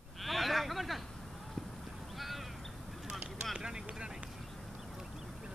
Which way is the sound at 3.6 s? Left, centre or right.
Centre.